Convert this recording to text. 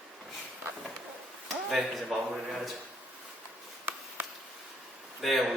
네, 이제 마무리를 해야죠. 네.